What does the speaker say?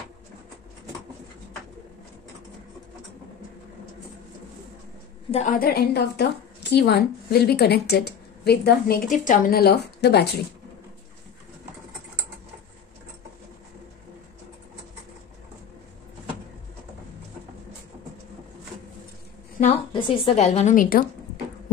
The other end of the key 1 will be connected with the negative terminal of the battery. Now this is the galvanometer.